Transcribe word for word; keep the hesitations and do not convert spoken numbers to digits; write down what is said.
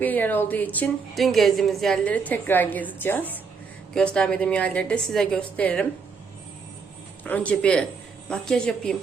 Bir yer olduğu için dün gezdiğimiz yerleri tekrar gezeceğiz. Göstermediğim yerleri de size gösteririm. Önce bir makyaj yapayım.